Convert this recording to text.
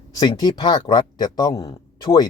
สิ่งที่ภาครัฐจะต้องช่วย